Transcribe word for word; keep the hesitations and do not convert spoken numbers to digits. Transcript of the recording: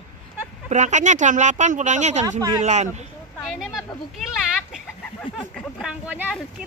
Berangkatnya jam delapan, pulangnya jam sembilan. Ini mah babu kilat. Perangkonya harus kilat.